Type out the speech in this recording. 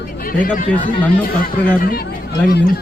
Take up చేసి నన్ను, collector గారిని, అలాగే మినిస్టర్.